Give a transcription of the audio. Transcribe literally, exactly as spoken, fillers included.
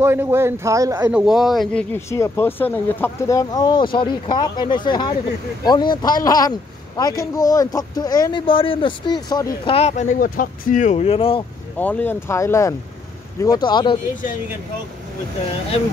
Go anywhere in Thailand, in the world, and you, you see a person and you talk to them, oh, สวัสดีครับ, and they say hi. To Only in Thailand, I can go and talk to anybody in the street, สวัสดีครับ, and they will talk to you, you know. Only in Thailand. You go to other In Asia, you can talk with uh, everyone.